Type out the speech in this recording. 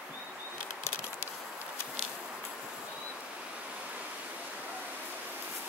(no speech)